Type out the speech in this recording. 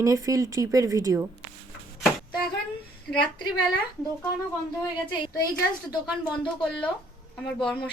সিনেফিল ট্রিপের ভিডিও। তো এখন রাত্রিবেলা দোকানও বন্ধ হয়ে গেছে। তো এই জাস্ট দোকান বন্ধ করলো আমার বরমশাই।